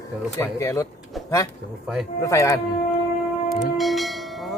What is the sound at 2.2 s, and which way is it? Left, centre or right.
Speech, centre.